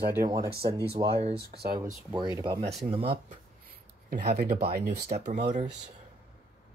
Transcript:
I didn't want to extend these wires because I was worried about messing them up and having to buy new stepper motors.